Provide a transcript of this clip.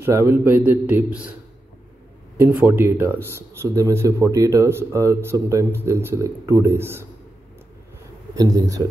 Travel by the tips in 48 hours. So they may say 48 hours, or sometimes they'll say like 2 days. Anything is fine.